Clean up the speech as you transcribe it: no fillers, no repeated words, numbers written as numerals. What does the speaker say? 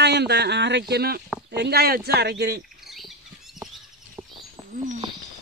வெங்காயம் அரைக்கணும். வெங்காயம் வச்சு அரைக்கிறேன்.